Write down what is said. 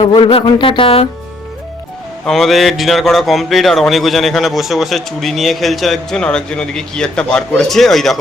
বলবো এখন টাটা। আমাদের ডিনার করা কমপ্লিট। আর অনেকজন এখানে বসে বসে চুড়ি নিয়ে খেলছে একজন, আর একজন ওদিকে কি একটা বার করেছে, ওই দেখো।